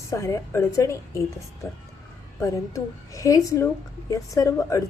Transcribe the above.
साऱ्या अडचणी येत असतात, परंतु हेच लोक या सर्व.